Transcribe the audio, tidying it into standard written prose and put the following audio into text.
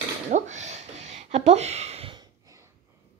ഉള്ളൂ. അപ്പം.